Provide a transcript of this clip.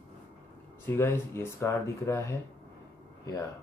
See guys, ये scar दिख रहा है या।